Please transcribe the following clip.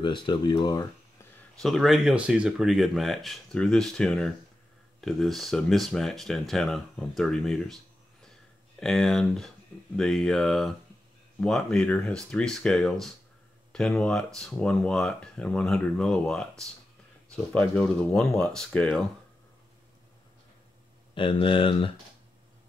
SWR. So the radio sees a pretty good match through this tuner to this mismatched antenna on 30 meters. And the wattmeter has three scales, 10 watts, 1 watt, and 100 milliwatts. So if I go to the 1 watt scale and then